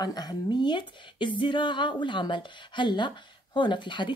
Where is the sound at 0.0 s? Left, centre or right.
Left.